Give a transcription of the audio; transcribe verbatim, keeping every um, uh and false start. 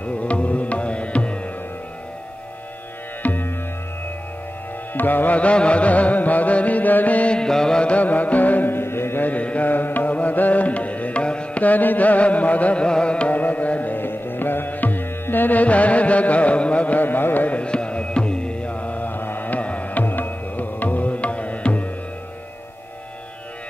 Gavada mada madani dani gavada maga nire gare ga gavada nire ga dani da mada ba gava ga nire ga nire da ni da ga ma ga ma ga re sa.